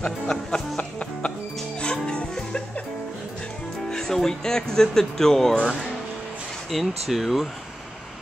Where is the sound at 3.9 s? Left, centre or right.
Centre.